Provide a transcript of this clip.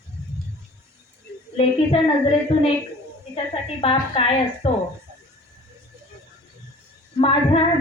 लेकीच्या नजरेतून एक तिच्यासाठी बाप काय असतो. माझ्या.